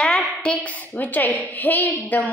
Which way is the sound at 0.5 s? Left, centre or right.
Left.